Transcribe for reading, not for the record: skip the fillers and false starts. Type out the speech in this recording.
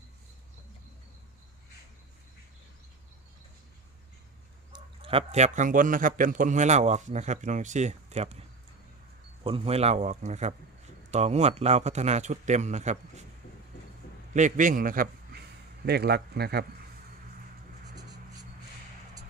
ครับแถบข้างบนนะครับ เป็นผลหวยลาวออกนะครับพี่น้อง FC แถบ ผลหวยลาวออกนะครับ ต่องวดลาวพัฒนาชุดเต็มนะครับ เลขวิ่งนะครับ เลขหลักนะครับ